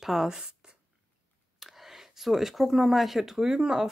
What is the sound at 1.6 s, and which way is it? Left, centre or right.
Speech, centre.